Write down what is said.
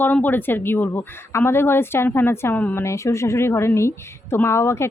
গরম পড়েছে আর কি বলবো। আমাদের ঘরে স্ট্যান্ড ফ্যান আছে, আমার মানে শ্বশুর শাশুড়ির ঘরে নেই। তো মা বাবাকে।